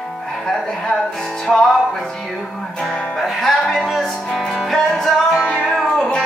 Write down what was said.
I had to have this talk with you. My happiness depends on you.